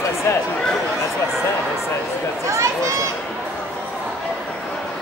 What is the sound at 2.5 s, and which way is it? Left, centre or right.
Speech, right.